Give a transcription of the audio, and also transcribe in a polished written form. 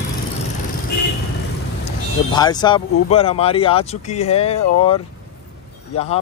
तो भाई साहब ऊबर हमारी आ चुकी है और यहाँ।